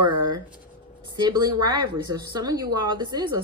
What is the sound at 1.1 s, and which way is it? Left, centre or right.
Speech, centre.